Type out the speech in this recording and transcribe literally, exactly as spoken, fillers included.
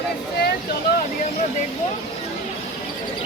চলো আজকে আমরা দেখবো।